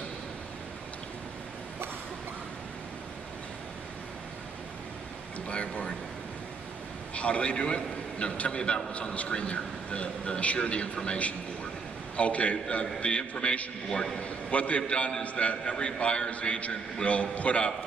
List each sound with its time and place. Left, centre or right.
5.5 s a man's voice: left
7.2 s a man's voice: left